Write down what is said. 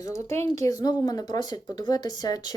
Золотенькі, знову мене просять подивитися, чи